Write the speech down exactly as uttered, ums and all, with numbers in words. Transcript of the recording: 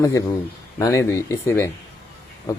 မဖြစ်ဘူးမန္တလေးသူအေးဆေးပဲ။